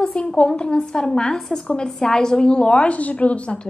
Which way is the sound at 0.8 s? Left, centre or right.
Centre.